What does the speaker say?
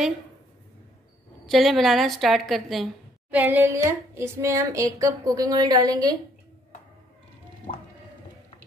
चलें बनाना स्टार्ट करते हैं। पैन ले लिया, इसमें हम 1 cup cooking oil डालेंगे।